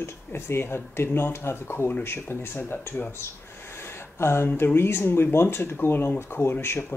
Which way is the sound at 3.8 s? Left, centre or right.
Left.